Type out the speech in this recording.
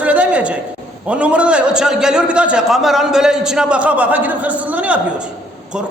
Öyle demeyecek. Onun umurunda değil. O geliyor bir daha çek. Kameranın böyle içine baka baka gidip hırsızlığını yapıyor.